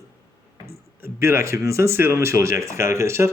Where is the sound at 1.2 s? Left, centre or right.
Right.